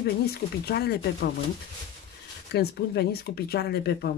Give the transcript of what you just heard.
Veniți cu picioarele pe pământ. Când spun veniți cu picioarele pe pământ,